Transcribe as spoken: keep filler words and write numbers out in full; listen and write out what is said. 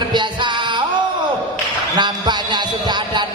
Biasa. Oh, nampaknya sudah ada.